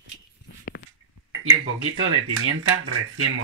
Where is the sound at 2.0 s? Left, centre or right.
Right.